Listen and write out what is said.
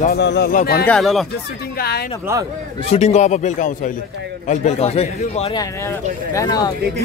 ल ल ल ल घन्टा हाल ल। सुटिङको आएन भ्लग। सुटिङको अब बेलुका आउँछ, अहिले बेलुका आउँछ है। बिहान।